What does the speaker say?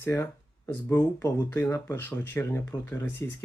СБУ «Павутина» 1 червня проти російських.